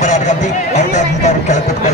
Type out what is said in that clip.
ಆಟಗಾರ್ತಿ ಔಟ್ ಆದಂತವ್ರು ಕೆಳಗೆ ಕೂತ್ಕೊಳ್ಳಿ.